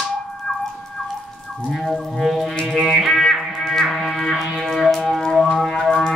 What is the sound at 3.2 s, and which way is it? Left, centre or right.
Music, centre.